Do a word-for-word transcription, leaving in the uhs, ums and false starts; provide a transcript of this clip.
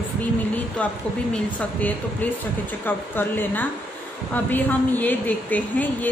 Free मिली, तो आपको भी मिल सकती है, तो प्लीज़ जाके चेकआउट कर लेना। अभी हम ये देखते हैं, ये।